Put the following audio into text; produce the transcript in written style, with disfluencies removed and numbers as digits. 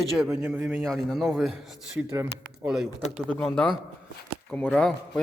Będziemy wymieniali na nowy z filtrem oleju. Tak to wygląda komora.